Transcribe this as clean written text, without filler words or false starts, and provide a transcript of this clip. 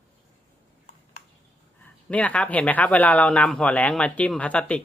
นี่นะครับเห็นไหมครับ เวลาเรานำหัวแรงมาจิ้มพลาสติก